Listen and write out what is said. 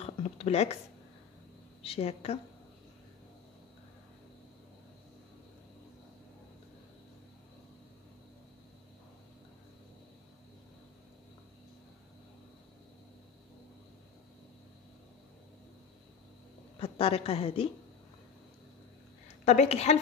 نهبط بالعكس ماشي هكا. بهاد الطريقة هذه. طبيعة الحال.